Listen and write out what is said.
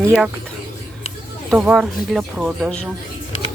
Як товар для продажу.